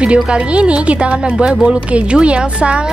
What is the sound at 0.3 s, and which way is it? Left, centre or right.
Speech, right.